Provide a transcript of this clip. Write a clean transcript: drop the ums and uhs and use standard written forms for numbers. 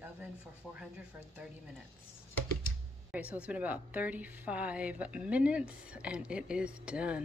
Oven for 400 for 30 minutes. All right, so it's been about 35 minutes and it is done.